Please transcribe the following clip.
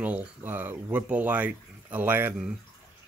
Wipolight Aladdin.